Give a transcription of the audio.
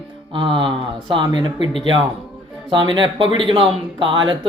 ആ സ്വാമിനെ പിടിക്കാം. സ്വാമിനെ എപ്പോൾ പിടിക്കണം? കാലത്ത്.